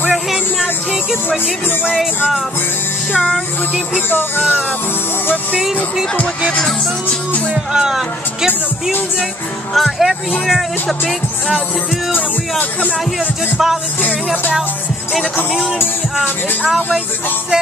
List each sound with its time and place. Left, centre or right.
0.1 s music: centre
2.0 s speech: centre
4.1 s speech: left
6.5 s music: centre
7.5 s speech: centre
9.8 s speech: centre
12.1 s speech: left
14.0 s music: left
16.2 s speech: centre